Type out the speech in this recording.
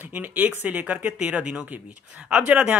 इन 1 से लेकर के 13 दिनों के बीच। अब जरा ध्यान।